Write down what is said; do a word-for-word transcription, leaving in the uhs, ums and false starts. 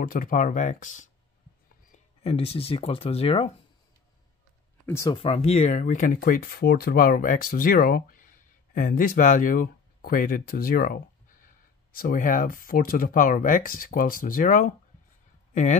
To the power of x, and this is equal to zero. And so from here, we can equate four to the power of x to zero, and this value equated to zero. So we have four to the power of x equals to zero, and